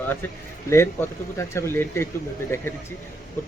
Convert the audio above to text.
আছে। লেন কতটুকু থাকছে আমি লেনটা একটু মেপে দেখা দিচ্ছি।